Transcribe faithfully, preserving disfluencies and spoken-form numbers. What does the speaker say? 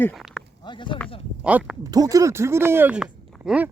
아, 괜찮아, 괜찮아. 아, 도끼를 들고 다녀야지. 응?